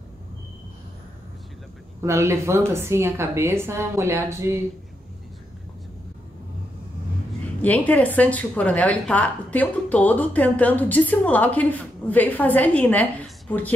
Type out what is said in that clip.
Quando ela levanta assim a cabeça, é um olhar de... E é interessante que o coronel, ele tá o tempo todo tentando dissimular o que ele veio fazer ali, né? Porque